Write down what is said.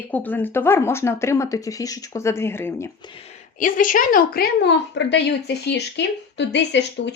Куплений товар можна отримати цю фішечку за 2 гривні. І, звичайно, окремо продаються фішки, тут 10 штучок.